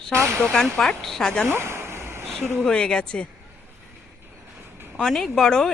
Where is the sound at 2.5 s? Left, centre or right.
Centre.